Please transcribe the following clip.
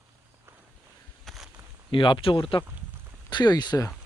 이 앞쪽으로 딱 트여 있어요.